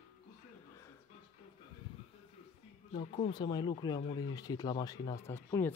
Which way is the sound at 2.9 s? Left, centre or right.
Left.